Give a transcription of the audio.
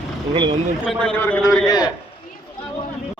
ಒಂದು. వర్గದವರಿಗೆ.